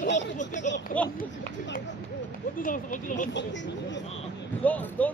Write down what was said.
먼저 잡았어, 먼저 잡았어. 너.